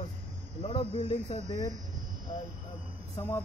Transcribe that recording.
A lot of buildings are there. Some of